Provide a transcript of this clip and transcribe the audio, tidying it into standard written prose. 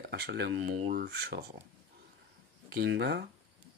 আসলে মূল সহ কিংবা।